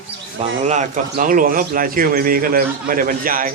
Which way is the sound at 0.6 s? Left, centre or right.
Right.